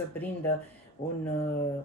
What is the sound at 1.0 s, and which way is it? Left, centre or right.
Speech, centre.